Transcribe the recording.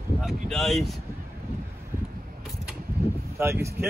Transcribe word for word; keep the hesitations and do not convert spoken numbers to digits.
Happy days. Take his key.